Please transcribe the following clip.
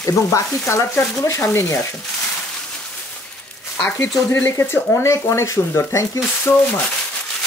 এবং বাকি কালার চার্টগুলো সামনে নিয়ে আসুন। আখির চৌধুরী লিখেছে অনেক অনেক সুন্দর, thank you so much.